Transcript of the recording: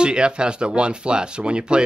See, F has the one flat, so when you play